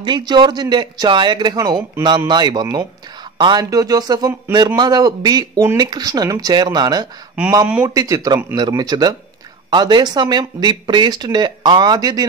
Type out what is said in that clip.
അഖിൽ ജോർജിന്റെ ഛായാഗ്രഹണവും നന്നായി വന്നു. ആന്റോ ജോസഫും നിർമ്മാതാവ് ബി ഉണ്ണികൃഷ്ണനും ചേർന്നാണ് മമ്മൂട്ടി ചിത്രം നിർമ്മിച്ചത്. അതേസമയം ദി പ്രീസ്റ്റിന്റെ ആദ്യ ദിന